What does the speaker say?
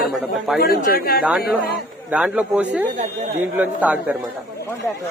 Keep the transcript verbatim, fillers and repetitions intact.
అనమాట. పైనుంచి దాంట్లో దాంట్లో పోసి దీంట్లోంచి తాగుతారు అనమాట.